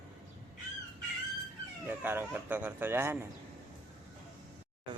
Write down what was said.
દેકારો કરતો કરતો જાય ને.